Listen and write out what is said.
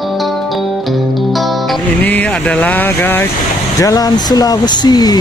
Ini adalah guys, Jalan Sulawesi.